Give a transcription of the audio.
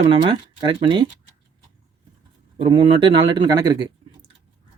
நம்ம கரெக்ட் பண்ணி ஒரு 3 நட்டு 4 நட்டுன்னு கணக்கு இருக்குது.